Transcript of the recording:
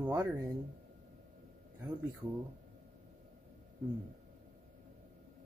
Water in. That would be cool.